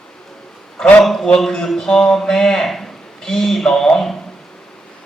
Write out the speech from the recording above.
ครอบครัวคือพ่อแม่พี่น้อง